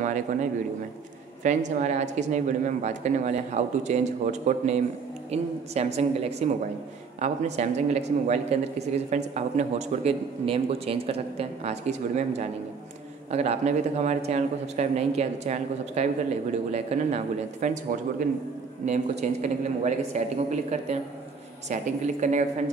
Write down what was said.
हमारे को नए वीडियो में। फ्रेंड्स, हमारे आज की इस नई वीडियो में हम बात करने वाले हैं how to change hotspot name in Samsung Galaxy mobile. आप अपने Samsung Galaxy mobile के अंदर किसी किसी फ्रेंड्स आप अपने हॉटस्पॉट के नेम को चेंज कर सकते हैं, आज की इस वीडियो में हम जानेंगे। अगर आपने अभी तक हमारे चैनल को सब्सक्राइब नहीं किया तो चैनल को सब्सक्राइब कर ले, वीडियो को लाइक करना ना भूलें। तो फ्रेंड्स, हॉटस्पॉट के नेम को चेंज करने के लिए मोबाइल के सेटिंग को क्लिक करते हैं। सेटिंग क्लिक करने के बाद फ्रेंड्स।